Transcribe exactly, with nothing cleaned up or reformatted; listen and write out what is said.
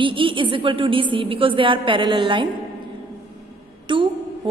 B E is equal to D C because they are parallel line. Two.